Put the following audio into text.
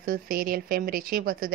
Serial fame Rishi Vasudha.